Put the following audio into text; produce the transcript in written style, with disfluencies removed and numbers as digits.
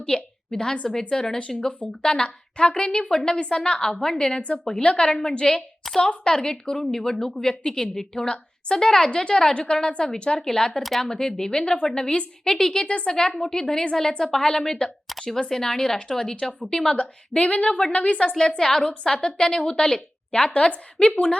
विधानसभेचं रणशिंग फुंकताना ठाकरेंनी फडणवीसांना आव्हान देण्याचं पहिलं कारण म्हणजे सॉफ्ट टार्गेट करून निवडणूक व्यक्तिकेंद्रित ठेवणं. सध्या राज्याच्या राजकारणाचा विचार केला तर त्यामध्ये देवेंद्र फडणवीस हे टीकेचे सगळ्यात मोठे धनी झाल्याचं पाहायला मिळतं. शिवसेना आणि राष्ट्रवादीच्या फुटीमागं देवेंद्र फडणवीस असल्याचे आरोप सातत्याने होत आले. त्यातच मी पुन्हा